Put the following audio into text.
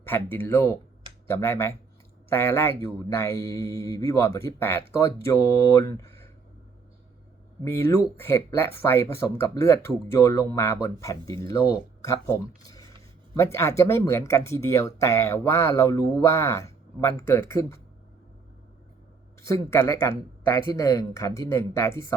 แผ่นดินโลกจำได้ไหมแต่แรกอยู่ใน วิวรณ์บทที่ 8 ก็โยน มีลูกเห็บและไฟผสมกับเลือดถูกโยนลงมาบนแผ่นดินโลกครับผม มันอาจจะไม่เหมือนกันทีเดียว แต่ว่าเรารู้ว่ามันเกิดขึ้น ซึ่งกันและกันแต่ที่ 1 ขันที่ 1 แต่ที่